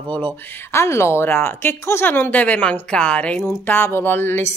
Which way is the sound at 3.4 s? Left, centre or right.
Left.